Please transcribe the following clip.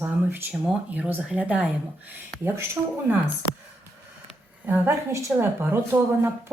Вами вчимо і розглядаємо. Якщо у нас верхня щелепа ротована.